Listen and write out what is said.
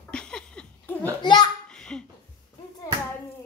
لا. انت يعني.